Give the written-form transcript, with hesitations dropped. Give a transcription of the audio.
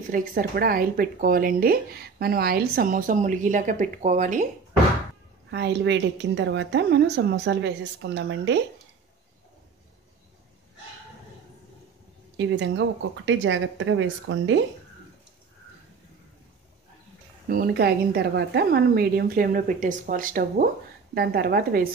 ఫ్రైకి సరిపడా ఆయిల్ పెట్టుకోవాలండి. మనం ఆయిల్ సమోసా ములిగిలాగా పెట్టుకోవాలి. ఆయిల్ వేడెక్కిన తర్వాత మనం సమోసాలు వేసేసుకుందామండి. ఈ విధంగా ఒక్కొక్కటి జాగ్రత్తగా వేసుకోండి. నూనె కాగిన తర్వాత మనం మీడియం ఫ్లేమ్లో పెట్టేసుకోవాలి స్టవ్. దాని తర్వాత.